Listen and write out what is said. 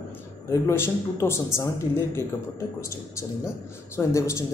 Regulation 2017லேயே கேட்கப்பட்ட question, சரிங்களா? So இந்த கொஸ்டின்.